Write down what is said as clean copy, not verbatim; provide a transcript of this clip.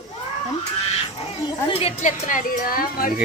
ముక్కులు ఎట్లా ఎత్తున్నాడు ఈడ?